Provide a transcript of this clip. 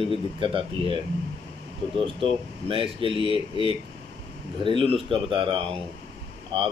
भी दिक्कत आती है। तो दोस्तों, मैं इसके लिए एक घरेलू नुस्खा बता रहा हूँ। आप।